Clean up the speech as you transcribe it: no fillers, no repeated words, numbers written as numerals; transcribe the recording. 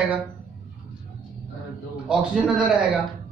आएगा? ऑक्सीजन नजर आएगा।